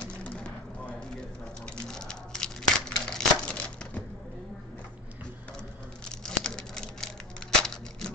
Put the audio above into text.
Oh yeah, he gets 4 people.